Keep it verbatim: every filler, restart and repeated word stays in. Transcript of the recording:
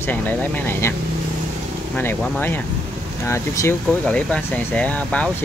Sang để lấy máy này nha. Máy này quá mới ha. À, chút xíu cuối clip á, Sang sẽ báo.